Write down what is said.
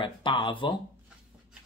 Pavo.